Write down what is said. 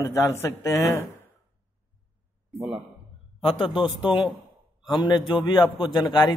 जान सकते हैं। बोला। हाँ तो दोस्तों, हमने जो भी आपको जानकारी।